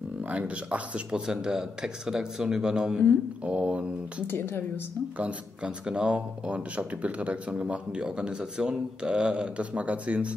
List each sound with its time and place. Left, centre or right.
0.3 s speech: centre
4.3 s a woman's voice: left
5.1 s speech: centre